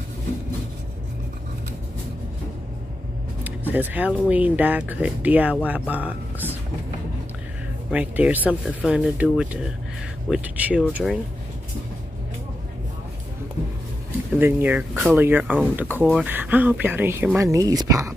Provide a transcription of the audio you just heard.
It says Halloween die cut DIY box. Right there, something fun to do with the children. And then your color your own decor. I hope y'all didn't hear my knees pop.